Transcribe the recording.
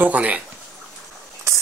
うかね。